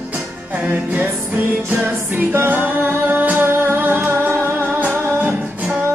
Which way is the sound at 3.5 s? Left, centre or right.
Right.